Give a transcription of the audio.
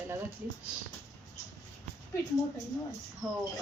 घातली. पीठ मोठं आहे ना. हो.